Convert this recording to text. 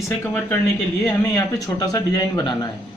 इसे कवर करने के लिए हमें यहाँ पे छोटा सा डिजाइन बनाना है।